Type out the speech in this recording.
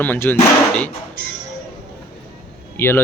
మంచిగా ఉంది క్వాలిటీ. ఇలా.